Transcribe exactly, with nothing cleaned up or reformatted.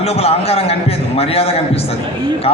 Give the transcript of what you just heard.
లోపల అహంకారం కనిపించదు, మర్యాద కనిపిస్తుంది.